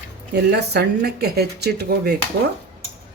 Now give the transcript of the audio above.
ಎಲ್ಲ ಸಣ್ಣಕ್ಕೆ ಹೆಚ್ಚಿಟ್ಕೋಬೇಕು.